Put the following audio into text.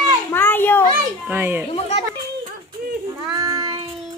Mayo. Mayo. 9.